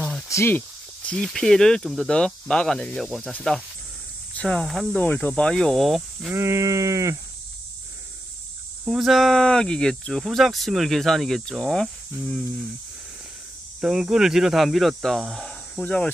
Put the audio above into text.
지 피해를 좀 더 막아내려고. 자, 스탑. 자, 한 동을 더 봐요. 후작이겠죠. 후작심을 계산이겠죠. 덩굴을 뒤로 다 밀었다. 후작을.